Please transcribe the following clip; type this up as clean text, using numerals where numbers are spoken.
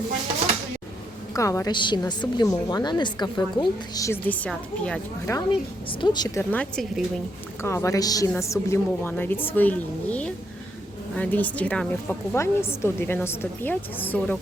Кава розчинна сублімована Nescafe Gold 65 грамів 114 гривень. Кава розчинна сублімована від своєї лінії 200 грамів пакування 195,40.